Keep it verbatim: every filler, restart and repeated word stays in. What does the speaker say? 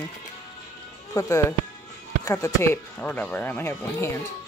Put the, cut the tape or whatever. I only have one hand.